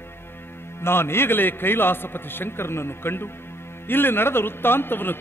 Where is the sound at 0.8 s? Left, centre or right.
Left.